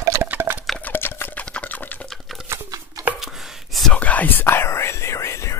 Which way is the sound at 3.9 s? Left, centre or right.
Centre.